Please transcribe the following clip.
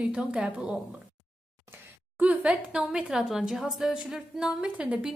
Newton qəbul olunur. Qüvvə dinamometr adlanan cihazla ölçülür. Dinamometrin də bir